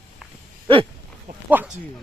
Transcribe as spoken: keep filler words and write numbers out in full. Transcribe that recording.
Eh, wah.